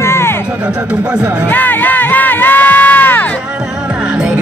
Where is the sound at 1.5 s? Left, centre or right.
Left.